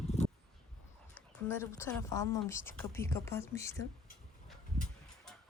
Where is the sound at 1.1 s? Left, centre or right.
Centre.